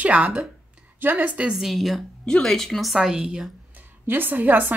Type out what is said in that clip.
De anestesia, de leite que não saía, de essa reação.